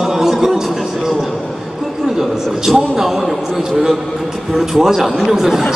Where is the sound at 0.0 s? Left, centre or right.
Centre.